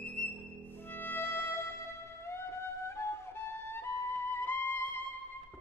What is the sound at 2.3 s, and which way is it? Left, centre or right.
Flute, left.